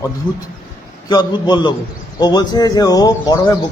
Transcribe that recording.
অদ্ভুত, কি অদ্ভুত বললো ও। ও বলছে যে ও বড় হয়ে।